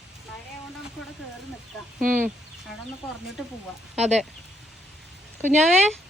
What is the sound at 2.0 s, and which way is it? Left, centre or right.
Speech, right.